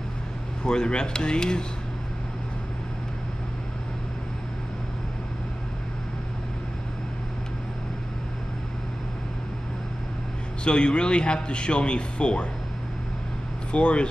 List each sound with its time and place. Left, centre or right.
0.7 s a man's voice: left
10.6 s a man's voice: left
13.7 s speech: left